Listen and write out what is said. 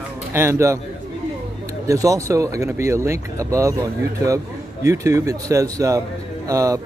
And there's also going to be a link above on YouTube. It says.